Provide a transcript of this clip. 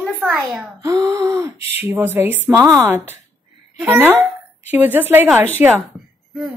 Fire. She was very smart. है ना? She was just like Arshia.